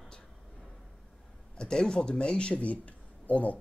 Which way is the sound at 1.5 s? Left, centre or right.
Centre.